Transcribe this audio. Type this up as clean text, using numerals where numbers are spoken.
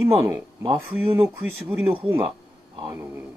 今の真冬の食いしぶりの方が、